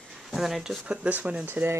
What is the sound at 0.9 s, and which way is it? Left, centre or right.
Speech, right.